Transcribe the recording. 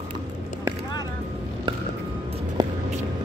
Ladder.